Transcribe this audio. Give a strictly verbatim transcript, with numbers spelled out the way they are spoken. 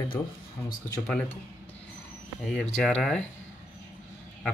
तो हम उसको छुपा लेते हैं। ये अब जा रहा है।